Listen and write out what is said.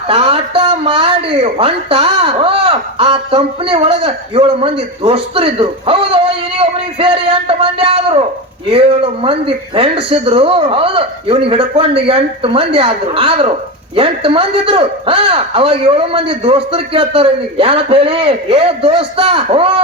ಟಾಟಾ ಮಾಡಿ ಹೊಂಟ. ಆ ಕಂಪನಿ ಒಳಗ 7 ಮಂದಿ ದೋಸ್ತರಿದ್ರು. ಹೌದು, ಇನಿ ಒಬ್ಬನಿಗೆ ಸೇರಿ 8 ಮಂದಿ ಆದ್ರು. 7 ಮಂದಿ ಫ್ರೆಂಡ್ಸ್ ಇದ್ರು. ಹೌದು. ಇವನಿಗೆ ಹಿಡ್ಕೊಂಡು 8 ಮಂದಿ ಆದ್ರು. ಆದ್ರು. 8 ಮಂದಿ ಇದ್ರು. ಅವಾಗ 7 ಮಂದಿ ದೋಸ್ತರು ಕೇಳ್ತಾರೆ ಇವನಿಗೆ. ಏನಂತ ಹೇಳಿ? ಏ ದೋಸ್ತ.